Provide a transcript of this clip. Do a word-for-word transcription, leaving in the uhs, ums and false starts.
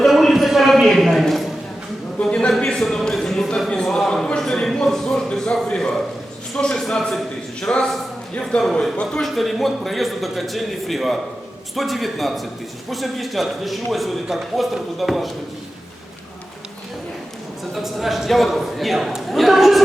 Это улица Корабельная. Тут не написано улица, тут написано поточный ремонт ЗОЖ Д К «Фрегат». сто шестнадцать тысяч. Раз. И второй. Поточный ремонт проезду до котельной «Фрегат». сто девятнадцать тысяч. Пусть объяснят, для чего сегодня так остро туда влаживать деньги. Це там страшно. Я вот, нет, Ну там же.